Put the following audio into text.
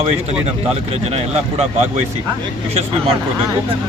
ಸಮಾವೇಶದಲ್ಲಿ ನಮ್ಮ ತಾಲೂಕಿನ ಜನ ಎಲ್ಲ ಕೂಡ ಭಾಗವಹಿಸಿ ಯಶಸ್ವಿ ಮಾಡಿಕೊಡ್ಬೇಕು.